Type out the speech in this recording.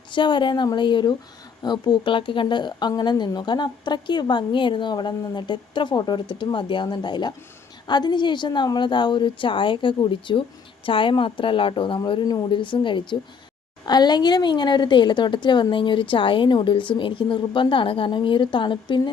ഉച്ച വരെ നമ്മൾ ഈ ഒരു പൂക്കളൊക്കെ കണ്ട് അങ്ങനെ നിന്നു. കാരണം അത്രയ്ക്ക് ഭംഗിയായിരുന്നു അവിടെ നിന്നിട്ട്. എത്ര ഫോട്ടോ എടുത്തിട്ടും മതിയാവുന്നുണ്ടായില്ല. അതിനുശേഷം നമ്മളത് ആ ഒരു ചായയൊക്കെ കുടിച്ചു. ചായ മാത്രമല്ല കേട്ടോ, നമ്മളൊരു നൂഡിൽസും കഴിച്ചു. അല്ലെങ്കിലും ഇങ്ങനെ ഒരു തേയിലത്തോട്ടത്തിൽ വന്നു കഴിഞ്ഞാൽ ഒരു ചായയും നൂഡിൽസും എനിക്ക് നിർബന്ധമാണ്. കാരണം ഈ ഒരു തണുപ്പിന്.